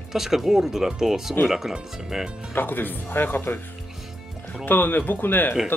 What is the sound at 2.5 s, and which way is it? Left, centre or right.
Speech, left.